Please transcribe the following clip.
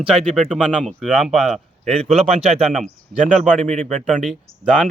పంచాయతీ పెట్టుమన్నాము, ఏది కుల పంచాయతీ అన్నాం, general body meeting పెట్టండి. దానిలో.